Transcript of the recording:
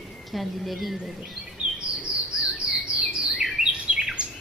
Kendileriyledir.